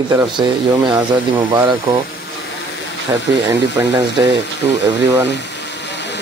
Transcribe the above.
तरफ से योम आज़ादी मुबारक हो। Happy Independence Day to everyone.